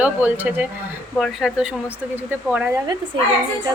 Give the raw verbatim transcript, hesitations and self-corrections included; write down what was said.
বলছে যে বর্ষা তো সমস্ত কিছুতে পরা যাবে, তো সেই জন্য এটা।